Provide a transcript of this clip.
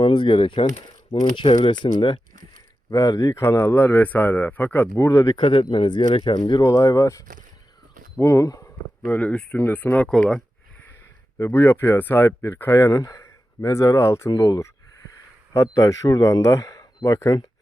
Gereken bunun çevresinde verdiği kanallar vesaire. Fakat burada dikkat etmeniz gereken bir olay var. Bunun böyle üstünde sunak olan ve bu yapıya sahip bir kayanın mezarı altında olur. Hatta şuradan da bakın.